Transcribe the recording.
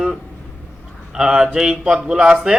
যেই পদগুলো আছে।